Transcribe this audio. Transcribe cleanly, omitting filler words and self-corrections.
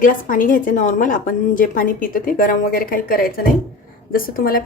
Glass पाणी घ्यायचं normal, आपण जे पाणी पितो ते, गरम वगैरे काही करायचं नाही. जसं तुम्हाला.